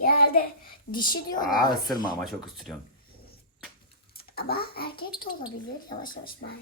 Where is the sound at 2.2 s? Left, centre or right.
Centre.